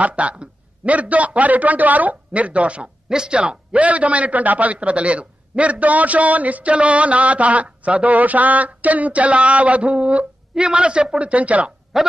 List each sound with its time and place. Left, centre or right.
0.0 s a man's voice: right
3.1 s speech: centre
3.3 s a man's voice: right
11.9 s a sound: centre